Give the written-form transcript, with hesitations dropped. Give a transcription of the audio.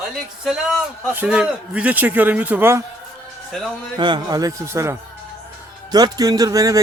Aleykümselam. Hasan abi. Şimdi video çekiyorum YouTube'a. Selamünaleyküm. He, aleykümselam. 4 gündür beni.